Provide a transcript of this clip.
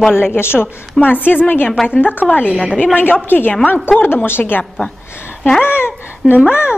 Bolalarga shu man sezmagan paytimda qilib olinglar deb manga olib kelgan. Man ko'rdim o'sha gapni. Ha, nima?